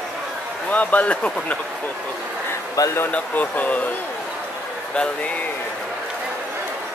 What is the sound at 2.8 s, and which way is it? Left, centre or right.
Speech, left.